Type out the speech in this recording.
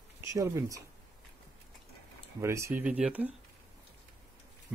Ce, Albinuță? Vrei să fii vedetă?